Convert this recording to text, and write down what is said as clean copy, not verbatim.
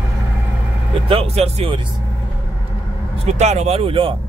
Então, senhoras e senhores, escutaram o barulho, ó?